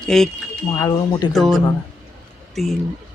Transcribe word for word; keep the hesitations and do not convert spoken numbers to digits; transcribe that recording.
एक, मग हळूहळू मोठे करते दोन, बघा, तीन.